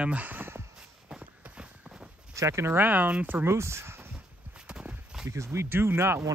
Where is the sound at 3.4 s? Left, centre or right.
Right.